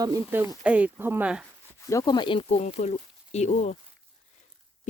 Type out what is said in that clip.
Inte, komma. Jag kommer en gång för i år.